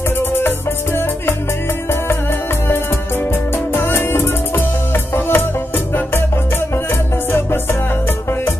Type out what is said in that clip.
Quiero ver más de mi vida. Ay, por favor, tratemos de olvidar nuestro pasado. Ven.